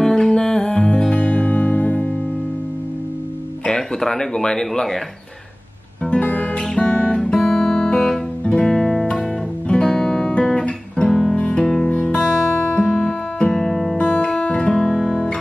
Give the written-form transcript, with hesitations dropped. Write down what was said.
Oke, putarannya gue mainin ulang ya.